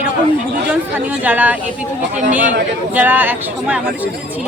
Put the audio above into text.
এরকম গুরুজন স্থানীয় যারা এ পৃথিবীতে নেই, যারা এক সময় আমাদের সাথে ছিলেন।